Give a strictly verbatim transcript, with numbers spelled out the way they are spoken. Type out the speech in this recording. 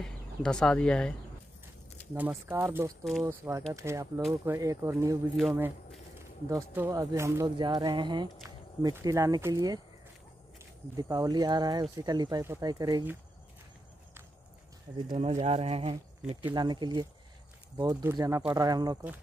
धंसा दिया है। नमस्कार दोस्तों, स्वागत है आप लोगों को एक और न्यू वीडियो में। दोस्तों अभी हम लोग जा रहे हैं मिट्टी लाने के लिए। दीपावली आ रहा है, उसी का लिपाई पोताई करेगी। अभी दोनों जा रहे हैं मिट्टी लाने के लिए, बहुत दूर जाना पड़ रहा है हम लोग को।